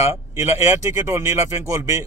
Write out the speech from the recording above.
I la air ticketolu niŋ i la fenkoolu bee.